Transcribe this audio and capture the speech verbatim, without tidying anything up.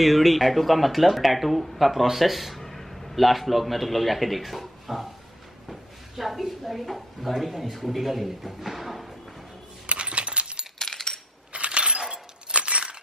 Tattoo का मतलब, tattoo का process last vlog में तुम लोग जाके देख सकते हो। हाँ, चाबी गाड़ी का? गाड़ी का नहीं, स्कूटी का ले लेते हैं।